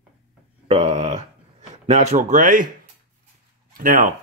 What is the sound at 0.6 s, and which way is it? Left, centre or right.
Speech, right.